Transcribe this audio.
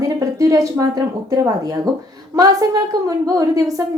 അതിന് പൃഥ്വിരാജ് മാത്രം ഉത്തരവാദിയാകും. മാസങ്ങൾക്ക് മുൻപ് ഒരു ദിവസം.